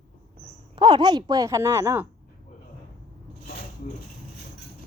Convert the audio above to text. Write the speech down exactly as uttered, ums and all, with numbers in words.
พ่อถ้าอีเปื่อยขนาดเนาะ